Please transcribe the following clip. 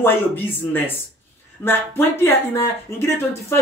Hiyo business na pointi ya ina ingine 25.